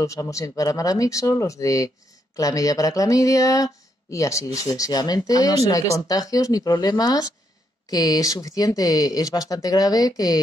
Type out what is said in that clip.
Usamos siempre para paramixo, los de clamidia para clamidia y así sucesivamente. No hay contagios ni problemas, que es suficiente, es bastante grave que